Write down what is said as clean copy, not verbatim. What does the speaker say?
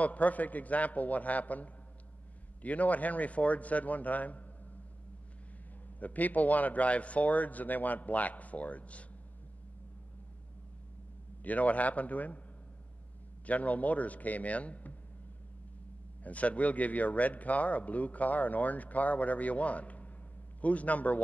A perfect example of what happened. Do you know what Henry Ford said one time? The people want to drive Fords and they want black Fords. Do you know what happened to him? General Motors came in and said, we'll give you a red car, a blue car, an orange car, whatever you want. Who's number one?